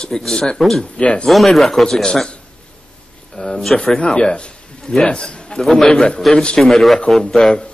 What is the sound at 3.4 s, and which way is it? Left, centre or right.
A man's voice, centre.